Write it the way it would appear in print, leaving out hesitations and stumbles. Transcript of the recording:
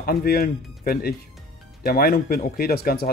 Anwählen, wenn ich der Meinung bin, okay, das Ganze hat